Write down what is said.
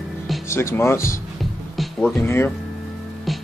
6 months working here.